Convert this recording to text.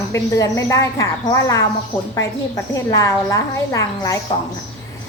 เป็นเดือนไม่ได้ค่ะ เพราะว่าลาวมาขนไปที่ประเทศลาวหลายลังหลายกล่องค่ะ